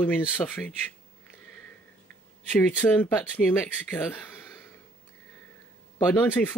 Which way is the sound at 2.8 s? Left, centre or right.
Centre.